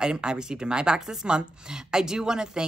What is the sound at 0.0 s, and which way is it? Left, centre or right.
Speech, right.